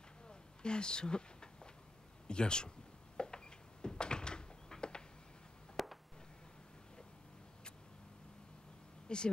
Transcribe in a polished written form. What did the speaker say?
Γεια σου. Γεια σου. Εσύ.